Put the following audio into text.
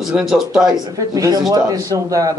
Dos grandes hospitais. Prefeito, me chamou a atenção da